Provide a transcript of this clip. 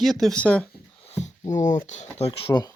Кіти все. От, так що.